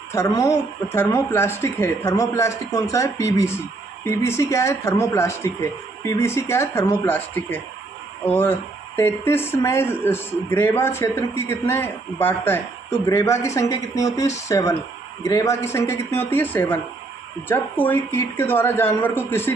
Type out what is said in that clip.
Thermoplastic है। Thermoplastic कौन सा है? पीवीसी। पीवीसी क्या है? थर्मोप्लास्टिक है। पीवीसी क्या है? थर्मोप्लास्टिक है। और 33 में ग्रेवा क्षेत्र की कितने बांटता है? तो ग्रेवा की संख्या कितनी होती है? 7। ग्रेवा की संख्या कितनी होती है? 7। जब कोई कीट के द्वारा जानवर को किसी